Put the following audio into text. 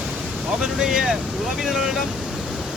அவருடைய உறவினர்களிடம்.